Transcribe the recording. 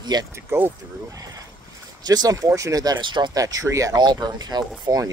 Yet to go through. It's just unfortunate that it struck that tree at Auburn, California.